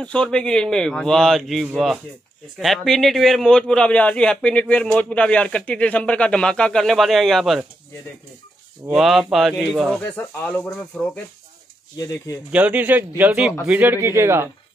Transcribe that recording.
100 रुपए की रेंज में। वाह जी वाह। हैप्पी निटवेयर मौजपुरा बाजार जी, हैप्पी निटवेयर मौजपुरा बाजार, 31 दिसंबर का धमाका करने वाले हैं यहाँ पर। ये देखिए, वाह पाजी वाह। फ्रॉक है sir, all over में फ्रॉक है। ये देखिए, जल्दी से जल्दी विजिट कीजिएगा।